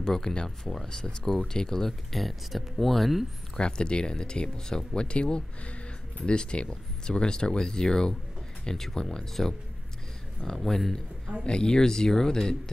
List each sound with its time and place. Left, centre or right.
0.0 s speech: centre
3.5 s speech: left; by 11.0 s centre
11.4 s speech: left